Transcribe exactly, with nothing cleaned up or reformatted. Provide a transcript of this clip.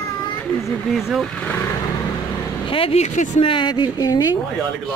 Bisous bisous. هذيك في اسمها هذه ال uni.